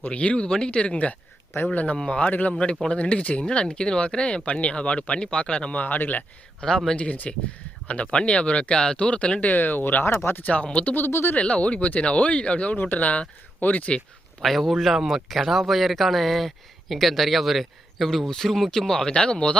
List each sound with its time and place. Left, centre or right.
0.0 s speech: left
3.4 s speech: centre
5.8 s speech: left
6.6 s speech: centre
6.9 s speech: left
9.5 s speech: left
10.4 s speech: left
10.8 s speech: left
11.1 s speech: left
11.3 s speech: left
14.4 s speech: centre